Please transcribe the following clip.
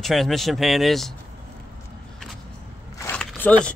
Transmission pan is. So this